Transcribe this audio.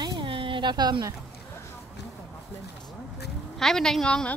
Hái rau thơm nè. Hái bên đây ngon nữa.